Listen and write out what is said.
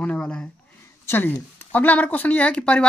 होने वाला है। चलिए अगला हमारा क्वेश्चन ये है कि परिवार।